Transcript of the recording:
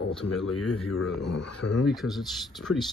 Ultimately, if you really want to, because it's pretty.